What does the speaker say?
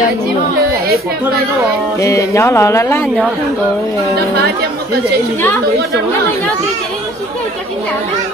Thì nhỏ là lá nhỏ không rồi.